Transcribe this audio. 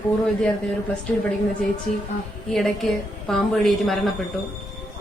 പൂർവ്വ വിദ്യാർത്ഥി, ഒരു +2 പഠിക്കുന്ന ചേച്ചി ഈ ഇടയ്ക്ക് പാമ്പ് കടിയേറ്റ് മരണപ്പെട്ടു.